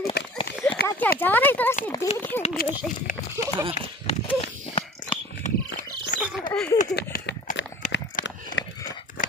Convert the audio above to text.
चाचा जा रहे तरह से देखेंगे उसे। हाँ।